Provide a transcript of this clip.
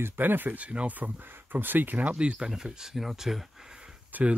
benefits, you know, from seeking out these benefits, you know, to